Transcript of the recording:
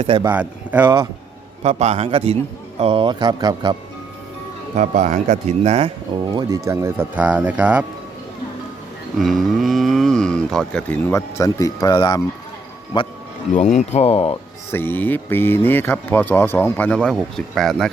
ใส่บาตรอ๋อ ผ้าป่าหางกฐินอ๋อครับครับครับ ผ้าป่าหางกฐินนะ โอ้ดีจังเลยศรัทธานะครับ ทอดกฐินวัดสันติพระราม วัดหลวงพ่อศรีปีนี้ครับพศ2568นะ